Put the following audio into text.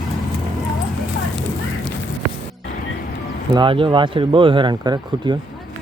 લાજો વાછડી બહુ હેરાન કરે ખૂટીઓ.